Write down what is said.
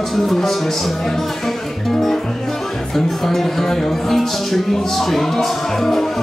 To lose yourself and find high on Peachtree Street.